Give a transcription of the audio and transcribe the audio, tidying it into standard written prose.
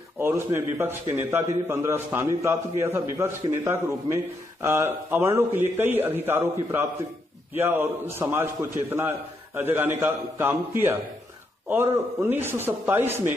और उसमें विपक्ष के नेता भी 15 स्थान भी प्राप्त किया था। विपक्ष के नेता के रूप में अवर्णों के लिए कई अधिकारों की प्राप्त किया और समाज को चेतना जगाने का काम किया। और 1927 में।